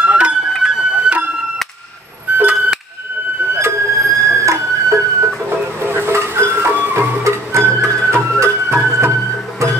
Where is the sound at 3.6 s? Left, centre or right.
Right.